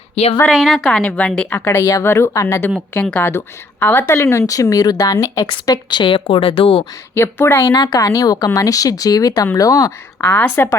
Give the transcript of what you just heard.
ఎవరైనా కానివ్వండి, అక్కడ ఎవరు అన్నది ముఖ్యం కాదు. అవతలి నుంచి మీరు దాన్ని ఎక్స్పెక్ట్ చేయకూడదు. ఎప్పుడైనా కానీ ఒక మనిషి జీవితంలో ఆశ.